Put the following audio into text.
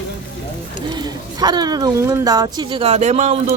사르르 녹는다, 치즈가. 내 마음도.